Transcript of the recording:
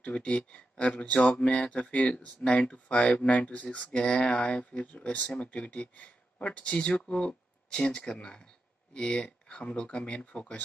Activity. अगर job में है तो फिर 9 to 5, 9 to 6 गए आए, फिर same activity. But चीज़ों को चेंज करना है, ये हम लोग का मेन फोकस।